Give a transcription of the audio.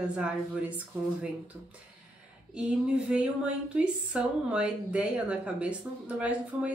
Das árvores com o vento. E me veio uma intuição, uma ideia na cabeça. Na verdade, não foi uma